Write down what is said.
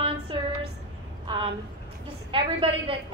Sponsors, just everybody that